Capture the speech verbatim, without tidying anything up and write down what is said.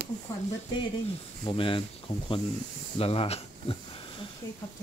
ຂອງຂວັນ birthday ໄດ້ນີ້ ບໍ່ແມ່ນຂອງຂວັນລາລາ ໂອເຄ ຂອບໃຈ.